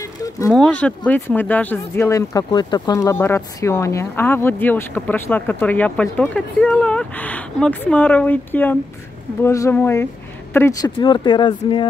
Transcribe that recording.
Может быть, мы даже сделаем какой-то коллаборационе. А вот девушка прошла, которой я пальто хотела. Макс Мара Уикенд. Боже мой. 34 размер.